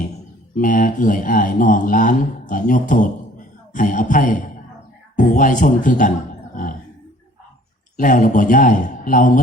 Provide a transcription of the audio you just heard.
แม่เอื้อยอ้ายน้องหลานก็ยกโทษให้อภัยผู้วายชนม์คือกัน แล้วละบ่ยาย เล่าหม